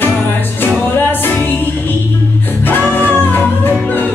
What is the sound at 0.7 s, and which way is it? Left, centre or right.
Music, left.